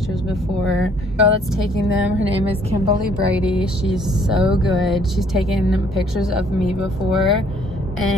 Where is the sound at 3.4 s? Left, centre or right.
Centre.